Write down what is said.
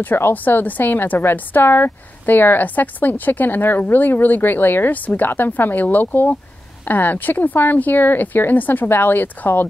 Which are also the same as a red star. They are a sex-linked chicken and they're really, really great layers. We got them from a local chicken farm here. If you're in the Central Valley, it's called